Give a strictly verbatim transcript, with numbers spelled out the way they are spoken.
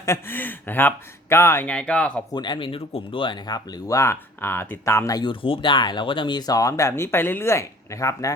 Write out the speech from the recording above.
นะครับ ก็ยังไงก็ขอบคุณแอดมินทุกๆกลุ่มด้วยนะครับ หรือว่าติดตามใน YouTube ได้ เราก็จะมีสอนแบบนี้ไปเรื่อยๆนะครับนะ